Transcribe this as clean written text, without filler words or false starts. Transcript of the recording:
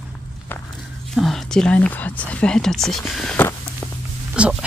Oh, die Leine verheddert sich. So.